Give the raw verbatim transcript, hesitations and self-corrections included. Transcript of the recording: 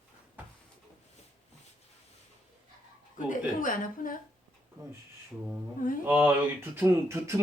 근데 그 어때? 형부 안 아프나? 그냥 시원해. 응? 아, 여기 두충 두충.